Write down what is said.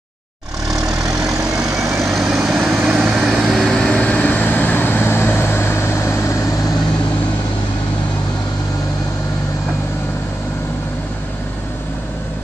(no speech)